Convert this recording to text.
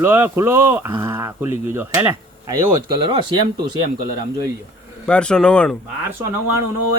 ખુલો ખુલો, હા, ખુલી ગયું. જો, હે ને, આ એવો જ કલર હો, same to same colour. આમ જોઈ લ્યો. 1299. 1299 નો હોય.